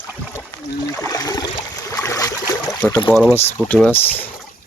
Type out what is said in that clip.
একটা বড় মাছ, পুঁটি মাছ।